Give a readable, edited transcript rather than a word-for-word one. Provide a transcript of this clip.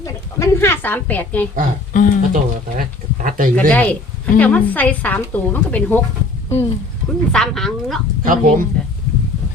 มัน538ไง เขาเจ้าตัดได้อยู่ ก็ได้เขาจะมาใส่สามตัวมันก็เป็นหก อืม มันสามหางเนาะ ครับผม